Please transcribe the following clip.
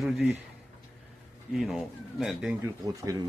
LGE のね、電球ここつける。